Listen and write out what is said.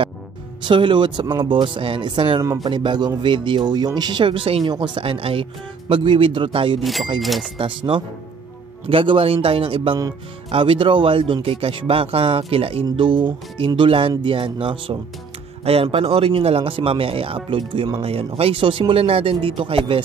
So hello, what's up mga boss? Ayan, isa na naman panibagong video yung isi-share ko sa inyo kung saan ay magwi-withdraw tayo dito kay Vestas, no? Gagawa rin tayo ng ibang withdrawal dun kay Cashbacka, kila Indoland yan, no? So ayan, panoorin nyo na lang kasi mamaya i-upload ko yung mga yon. Okay, so simulan natin dito kay Vestas.